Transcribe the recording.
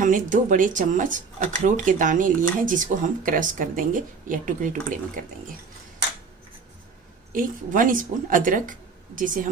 हमने 2 बड़े चम्मच अखरोट के दाने लिए हैं जिसको हम क्रश कर देंगे या टुकड़े टुकड़े में कर देंगे। 1 स्पून अदरक जिसे हम